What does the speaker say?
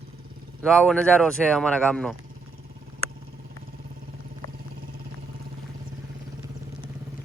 જો આવો નજારો છે અમારા ગામનો.